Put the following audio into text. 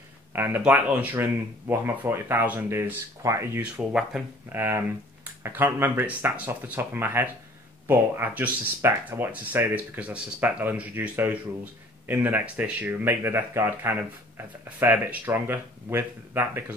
And the Blight Launcher in Warhammer 40,000 is quite a useful weapon. I can't remember its stats off the top of my head, but I just suspect, I wanted to say this because I suspect they'll introduce those rules in the next issue and make the Death Guard kind of a fair bit stronger with that, because